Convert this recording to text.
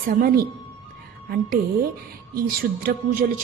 సమని అంటే ఈ శుద్ర పూజలు.